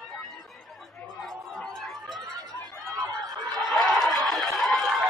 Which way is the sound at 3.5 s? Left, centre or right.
Centre.